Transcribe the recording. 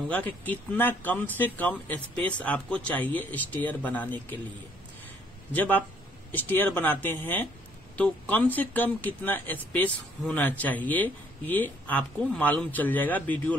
कि कितना कम से कम स्पेस आपको चाहिए स्टेयर बनाने के लिए। जब आप स्टेयर बनाते हैं तो कम से कम कितना स्पेस होना चाहिए ये आपको मालूम चल जाएगा वीडियो।